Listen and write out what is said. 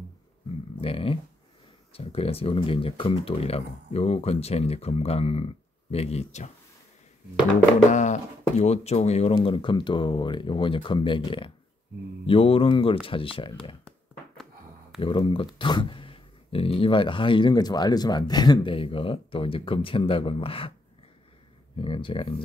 네. 자, 그래서 요런 게 이제 금돌이라고. 요 근처에는 이제 금강맥이 있죠. 요거나 요쪽에 요런 거는 금돌, 요거 이제 금맥이에요. 요런 걸 찾으셔야 돼요. 요런 것도 이런 거 좀 알려주면 안 되는데 이거 또 이제 금 캔다고 막 이건 제가 이제.